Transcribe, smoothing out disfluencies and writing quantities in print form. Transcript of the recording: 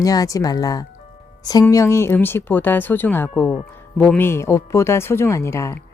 염려하지 말라. 생명이 음식보다 소중하고 몸이 옷보다 소중하니라.